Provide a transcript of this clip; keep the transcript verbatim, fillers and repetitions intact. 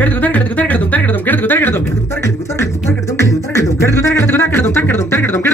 தரிகிடதும் தரிகிடதும் தரிகிடதும் கிடதுக்கு தரிகிடதும்.